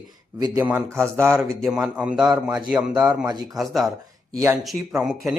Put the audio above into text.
विद्यमान खासदार, विद्यमान आमदार, माजी आमदार, माजी खासदार यांची प्रामुख्याने.